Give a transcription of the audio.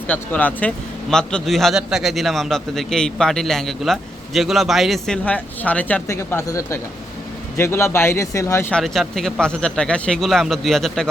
কাজ করা আছে। মাত্র 2000 টাকায় দিলাম আমরা আপনাদেরকে এই পার্টি লেহেঙ্গাগুলা, যেগুলো বাইরে সেল হয় 4,500 থেকে 5,000 টাকা, যেগুলো বাইরে সেল হয় 4,500 থেকে 5,000 টাকা, সেগুলো আমরা 2000 টাকা।